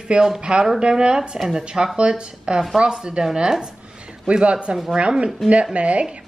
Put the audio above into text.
Filled powdered donuts and the chocolate frosted donuts. We bought some ground nutmeg.